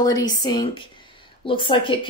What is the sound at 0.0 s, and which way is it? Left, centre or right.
A woman's voice, centre.